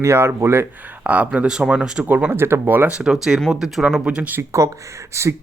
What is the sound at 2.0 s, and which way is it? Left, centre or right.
Speech, right.